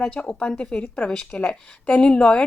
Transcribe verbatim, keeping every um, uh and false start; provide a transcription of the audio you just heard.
उपांत्य फेरीत प्रवेश केलाय. त्यांनी लॉयड.